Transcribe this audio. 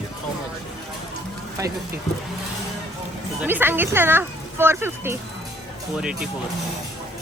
How much? 550. मी सांगितलं ना, 450. 484.